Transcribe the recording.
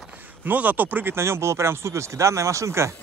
Но зато прыгать на нем было прям суперски. Данная машинка.